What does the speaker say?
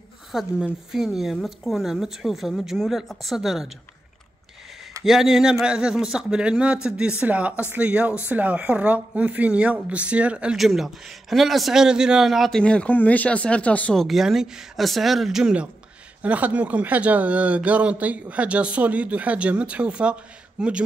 خدمة مفينية متقونة متحوفة مجمولة لأقصى درجة. يعني هنا مع أثاث مستقبل علمة تدي سلعة أصلية وسلعة حرة ومفينية وبالسعر الجملة. حنا الأسعار هذه اللي رانا عاطينها لكم ماهيش أسعار تاع السوق، يعني أسعار الجملة. أنا خدم لكم حاجة garantie وحاجة solide وحاجة متحوفة.